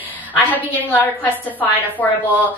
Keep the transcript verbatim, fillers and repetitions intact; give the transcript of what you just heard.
I have been getting a lot of requests to find affordable